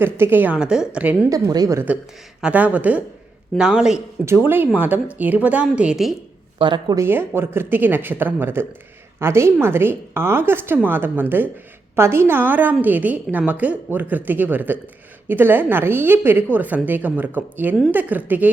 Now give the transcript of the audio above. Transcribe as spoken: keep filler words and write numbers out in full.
கிருத்திகையானது ரெண்டு முறை வருது. அதாவது நாளை ஜூலை மாதம் இருபதாம் தேதி வரக்கூடிய ஒரு கிருத்திகை நட்சத்திரம் வருது. அதே மாதிரி ஆகஸ்ட் மாதம் வந்து பதினாறாம் தேதி நமக்கு ஒரு கிருத்திகை வருது. இதில் நிறைய பேருக்கு ஒரு சந்தேகம் இருக்கும், எந்த கிருத்திகை?